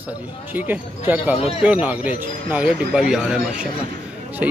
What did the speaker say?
जी, ठीक है, चेक कर लो, प्योर नागरे च नागरे डिब्बा भी आ रहा है माशाल्लाह, सही।